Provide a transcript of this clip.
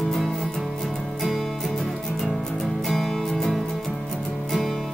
(no speech)